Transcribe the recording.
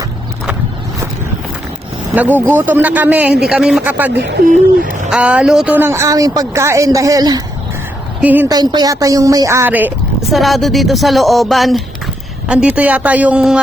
Nagugutom na kami, hindi kami makapag luto ng aming pagkain dahil hihintayin pa yata yung may-ari. Sarado dito sa looban. Andito yata yung